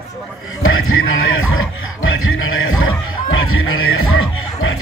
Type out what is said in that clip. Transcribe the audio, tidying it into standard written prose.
Kwa jina la Yesu, kwa jina la Yesu, kwa jina la Yesu, kwa